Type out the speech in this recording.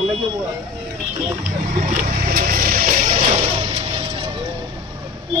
(no speech)